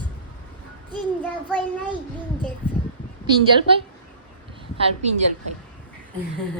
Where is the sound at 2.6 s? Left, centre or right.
Centre.